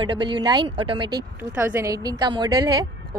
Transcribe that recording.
W9 automatic 2018 का model है।